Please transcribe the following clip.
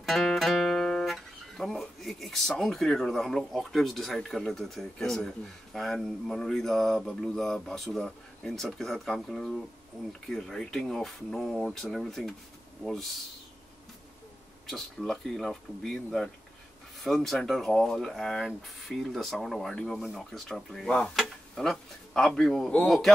तो हम एक साउंड क्रिएट होता था, हम लोग ऑक्टेव्स डिसाइड कर लेते थे कैसे। एंड मनोरी दा, बबलू दा, बासुदा, इन सब के साथ काम करने तो उनकी writing of notes and everything was just lucky enough to be in that film center hall and feel the sound of R.D. Burman orchestra playing. है ना? आप भी वो क्या।